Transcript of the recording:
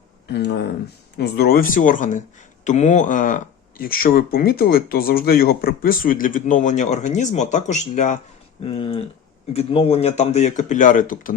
Ну, здорові всі органи. Тому, якщо ви помітили, то завжди його приписують для відновлення організму, а також для відновлення там, де є капіляри, тобто.